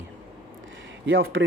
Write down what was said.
Я, в